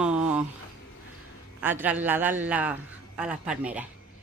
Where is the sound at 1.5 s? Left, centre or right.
Centre.